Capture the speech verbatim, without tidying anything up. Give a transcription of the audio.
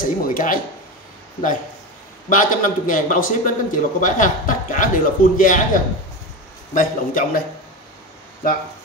Sĩ mười cái. Đây, ba trăm năm mươi ngàn bao ship đến các anh chị và cô bác ha. Tất cả đều là full da nha. Đây, lộn trong đây. Đó.